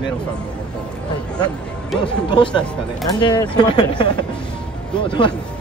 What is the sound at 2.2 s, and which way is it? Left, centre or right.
Speech, centre.